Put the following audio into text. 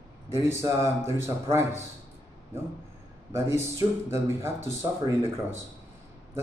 There is a price, no? But it's true that we have to suffer in the cross.